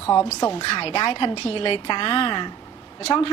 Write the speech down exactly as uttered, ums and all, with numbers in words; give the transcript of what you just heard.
พร้อมส่งขายได้ทันทีเลยจ้า ช่องทาง